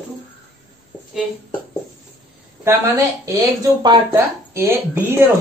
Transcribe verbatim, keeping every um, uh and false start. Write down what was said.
To A। ତା ମାନେ ଏକ ଯୋଉ ପାର୍ଟଟା ଏ ବି ରେ।